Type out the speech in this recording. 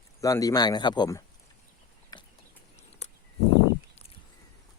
ร่อนดีมากนะครับผม